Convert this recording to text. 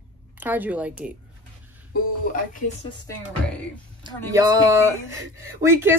How'd you like it? Ooh, I kissed a stingray. Her name Y'all, we kissed.